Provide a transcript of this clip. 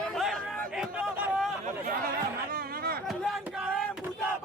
Kalyan Kale.